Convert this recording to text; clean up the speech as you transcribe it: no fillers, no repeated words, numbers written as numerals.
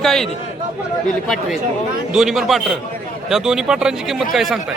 काय आहे ती? दिली पाटरे. दोन्ही पण पाटर. या दोन्ही पाटरांची किंमत काय सांगताय?